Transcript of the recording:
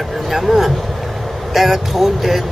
그러냐면 내가 더운데.